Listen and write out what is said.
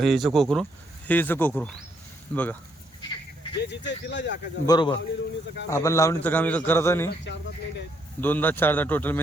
हे हिचं कोकरू, हे हिचं कोकरू बघा. जे जिथे तिला. बरोबर. आपण लावणीचं काम इथं करत नाही. चार दात मेंढ्या आहेत. दोनदा चारदा टोटल.